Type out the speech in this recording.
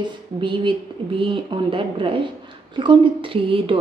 Be on that brush. Click on the three